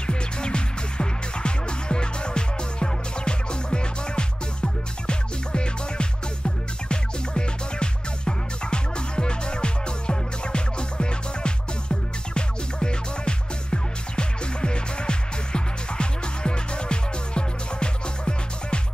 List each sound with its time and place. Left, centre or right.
0.0 s music: left